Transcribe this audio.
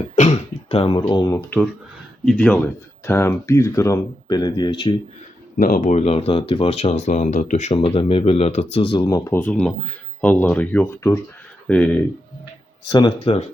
Təmir olunubdur. İdeal ev. Təm 1 qram belə deyək ki, nə aboylarda, divar kağızlarında, döşəmədə, mebellərdə cızılma, pozulma halları yoxdur. Sənədlər.